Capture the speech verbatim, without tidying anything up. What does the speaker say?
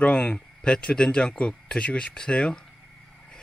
우렁 배추된장국 드시고 싶으세요?